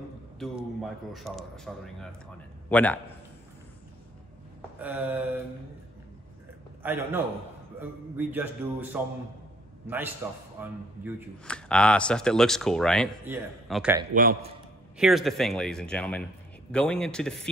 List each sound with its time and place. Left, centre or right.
0.4 s speech: centre
4.6 s a sound: centre
6.8 s a man's voice: centre
10.2 s a man's voice: centre
11.4 s speech: centre
14.1 s a man's voice: right
15.0 s speech: centre